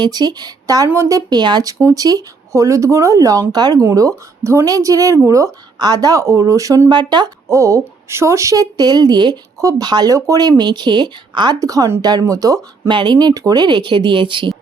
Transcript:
নিয়েছি। তার মধ্যে পেঁয়াজ কুচি, হলুদ গুঁড়ো, লঙ্কার গুঁড়ো, ধনে জিরের গুঁড়ো, আদা ও রসুন বাটা ও সর্ষের তেল দিয়ে খুব ভালো করে মেখে আধ ঘন্টার মতো ম্যারিনেট করে রেখে দিয়েছি।